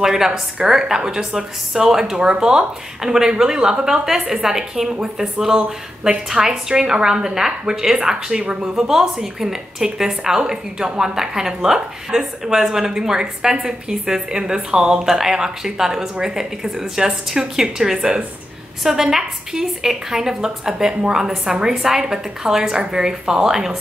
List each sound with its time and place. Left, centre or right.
0.0 s a woman's voice: centre
8.4 s a woman's voice: right